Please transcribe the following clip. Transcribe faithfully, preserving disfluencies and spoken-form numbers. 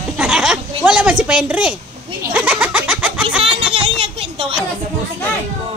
Wala man si Pendre. Isa na kaya niya kwento.